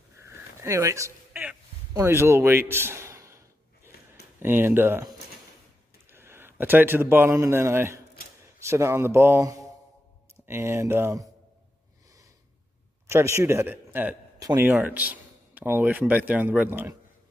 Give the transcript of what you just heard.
Anyways, one of these little weights, and I tie it to the bottom, and then I set it on the ball and try to shoot at it at 20 yards, all the way from back there on the red line.